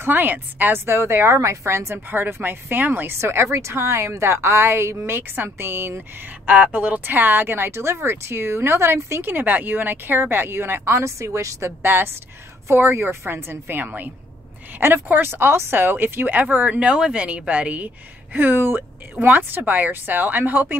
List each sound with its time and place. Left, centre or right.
0.0 s a woman's voice: right
2.0 s speech: right
6.4 s speech: right
7.7 s a woman's voice: right
9.3 s speech: right
11.8 s speech: right